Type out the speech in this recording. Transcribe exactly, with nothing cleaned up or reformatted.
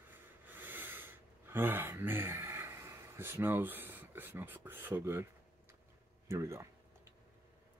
Oh man, it smells, it smells so good. Here we go.